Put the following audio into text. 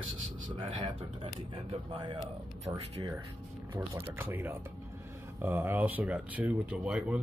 And that happened at the end of my first year, towards like a cleanup. I also got two with the white ones.